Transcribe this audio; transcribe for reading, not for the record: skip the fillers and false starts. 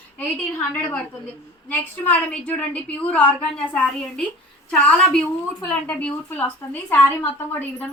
1800 పడుతుంది. Next madam, ఇది చూడండి, ప్యూర్ ఆర్గాంజా శారీ అండి. చాలా బ్యూటిఫుల్ అంటే బ్యూటిఫుల్ వస్తుంది. శారీ మొత్తం కూడా ఈ విధంగా.